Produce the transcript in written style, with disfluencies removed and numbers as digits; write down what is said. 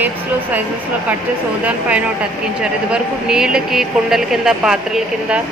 షేప్స్లో సైజెస్లో cut చేసి ఒకదాని పైన ఒకటి అతికించారు. ఇది వరకు నీళ్ళకి కుండల కింద పాత్రల కింద.